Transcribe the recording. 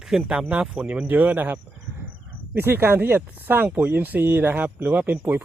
ขึ้นตามหน้าฝนนี่มันเยอะนะครับ วิธีการที่จะสร้างปุ๋ยอินทรีย์นะครับ หรือว่าเป็นปุ๋ย